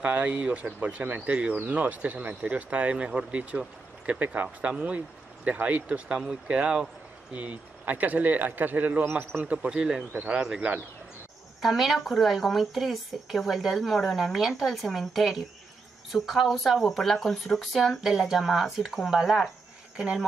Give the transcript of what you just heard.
Y observó el cementerio y dijo: no, este cementerio está, mejor dicho, qué pecado, está muy dejadito, está muy quedado y hay que hacerlo lo más pronto posible, empezar a arreglarlo. También ocurrió algo muy triste, que fue el desmoronamiento del cementerio. Su causa fue por la construcción de la llamada Circunvalar, que en el